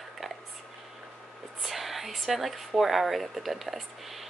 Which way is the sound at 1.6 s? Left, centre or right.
Centre.